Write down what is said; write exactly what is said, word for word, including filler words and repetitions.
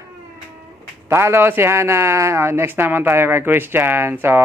Talo si Hana. Uh, next naman tayo kay Christian. So,